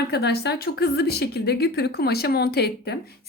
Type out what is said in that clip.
Arkadaşlar çok hızlı bir şekilde güpürü kumaşa monte ettim.